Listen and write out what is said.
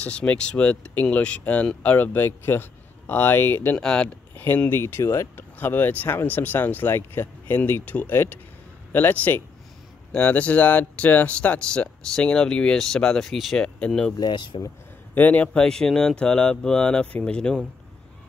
Is mixed with English and Arabic. I didn't add Hindi to it. However, it's having some sounds like Hindi to it. Now let's see. Now this is at starts singing oblivious about the future and no blasphemy. In your patient and talab أنا في مجنون.